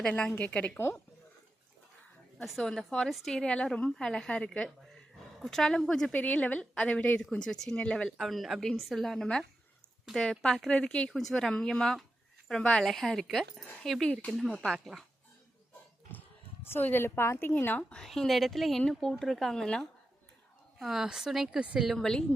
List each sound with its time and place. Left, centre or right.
0.0 s a woman's voice: centre
2.4 s a woman's voice: centre
6.1 s a woman's voice: centre
8.2 s a woman's voice: centre
16.1 s a sound: left
16.6 s a woman's voice: left
18.0 s a woman's voice: centre
20.7 s a woman's voice: centre
21.8 s a woman's voice: centre